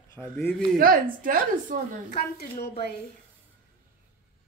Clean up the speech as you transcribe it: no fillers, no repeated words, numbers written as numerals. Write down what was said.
Habibi. Guys, Dad is so nice. Come to Dubai.